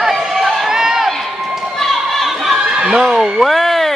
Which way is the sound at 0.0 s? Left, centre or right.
Centre.